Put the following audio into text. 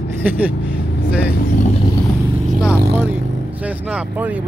Say it's not funny. Say it's not funny.